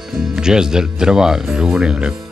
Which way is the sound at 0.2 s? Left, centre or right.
Centre.